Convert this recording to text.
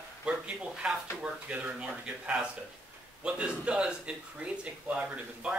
where people have to work together in order to get past it. What this does, it creates a collaborative environment.